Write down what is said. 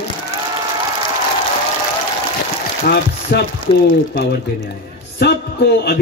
आप सबको पावर देने आए हैं, सबको।